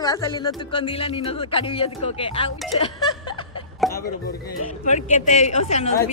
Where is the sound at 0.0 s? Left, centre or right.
Centre.